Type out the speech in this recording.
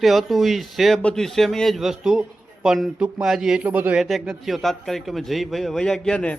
તે હતું એ છે બધું સેમ એ જ વસ્તુ, પણ ટૂંકમાં હજી એટલો બધો એટેક નથી થયો. તાત્કાલિક અમે જઈ વયા ગયા ને.